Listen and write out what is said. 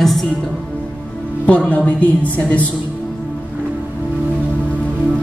Nacido por la obediencia de su Hijo.